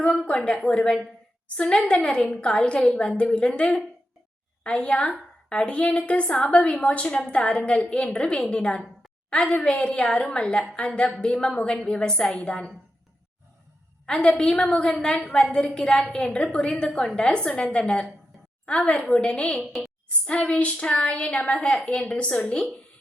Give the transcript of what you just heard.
உருவம் கொண்ட ஒருவன் சுனந்தனரின் கால்களில் வந்து விழுந்து, ஐயா, அடியேனுக்கு சாப விமோச்சனம் தாருங்கள் என்று வேண்டினான். அது வேறு யாரும் அல்ல, அந்த பீமமுகன் விவசாயிதான். அந்த பீமமுகன் தான் வந்திருக்கிறான் என்று புரிந்து கொண்டார் சுனந்தனர். அவர் உடனே ஸ்தவிஷ்டாய நமக என்று சொல்லி